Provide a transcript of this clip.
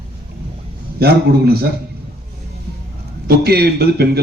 யார் கொடுக்கணும் sir? Bouquet என்பது பெண்கள்.